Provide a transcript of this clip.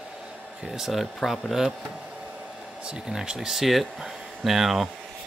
Okay, so I prop it up so you can actually see it. Now,